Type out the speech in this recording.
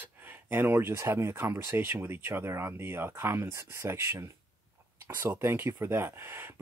and or just having a conversation with each other on the comments section. So thank you for that.